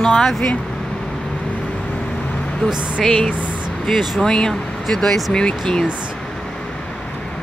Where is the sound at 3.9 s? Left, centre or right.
Centre.